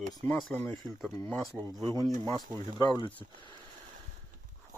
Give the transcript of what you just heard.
Тобто масляний фільтр, масло в двигуні, масло в гідравліці.